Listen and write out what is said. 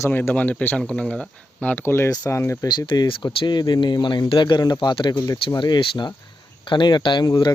వేద్దామని చెప్పేసి అనుకున్నాం కదా, నాటుకోళ్ళు వేస్తా అని చెప్పేసి తీసుకొచ్చి దీన్ని మన ఇంటి దగ్గర ఉండే పాత రేకులు తెచ్చి మరీ వేసిన. కానీ ఇక టైం కుదరక.